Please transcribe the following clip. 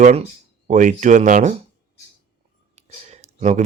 One Y two എന്നാണ്. നമുക്ക്.